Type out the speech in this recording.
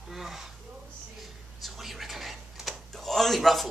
So what do you recommend? The only ruffle.